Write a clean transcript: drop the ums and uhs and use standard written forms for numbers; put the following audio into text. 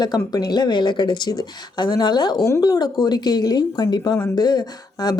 கம்பெனியில் வேலை கிடச்சிது. அதனால் உங்களோட கோரிக்கைகளையும் கண்டிப்பாக வந்து.